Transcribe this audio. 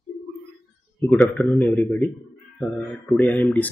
Good afternoon, everybody. Today I am